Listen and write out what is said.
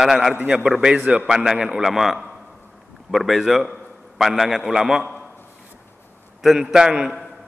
Artinya berbeza pandangan ulama. Berbeza pandangan ulama tentang.